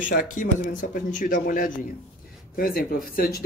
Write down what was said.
Deixar aqui mais ou menos só pra gente dar uma olhadinha. Então, exemplo, se a gente